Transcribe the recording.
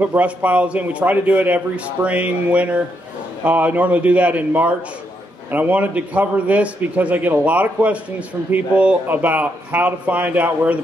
Put brush piles in. We try to do it every spring, winter. I normally do that in March. And I wanted to cover this because I get a lot of questions from people about how to find out where the